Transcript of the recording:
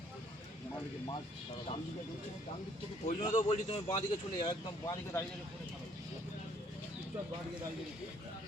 ওই জন্য তো বলছি তুমি বাঁ দিকে চলে যাও, একদম বাঁ দিকে দাঁড়িয়ে দাঁড়িয়ে ফোনে চালাও, চুপচাপ বাঁ দিকে দাঁড়িয়ে দাঁড়িয়ে।